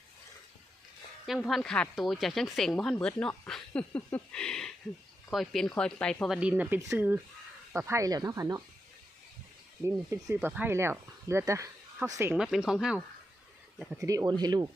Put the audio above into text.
ยังบ่ทันขาดโตจ้ะยังเส่งบ่ทันเบิดเนาะ คอยเปลี่ยนคอยไปเพราะว่าดินน่ะเป็นซื้อประไพแล้วเนาะค่ะเนาะ ดินน่ะเป็นซื้อประไพแล้วเหลือแต่เฮาเส่งมาเป็นของเฮา แล้วก็จะได้โอนให้ลูก